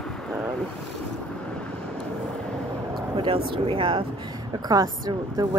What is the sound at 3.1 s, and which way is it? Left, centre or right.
Speech, right.